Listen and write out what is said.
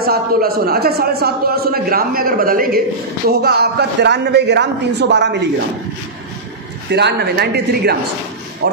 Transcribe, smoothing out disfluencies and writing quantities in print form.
7.5 तोला सोना। अच्छा, 7.5 तोला सोना ग्राम में अगर बदलेंगे तो होगा आपका 93 ग्राम 312 मिलीग्राम, 93 ग्राम्स। और